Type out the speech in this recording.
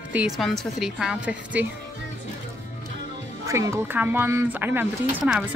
These ones for £3.50. Pringle can ones. I remember these when I was